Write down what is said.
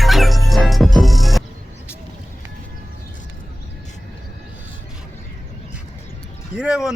কিরে বন্ধু?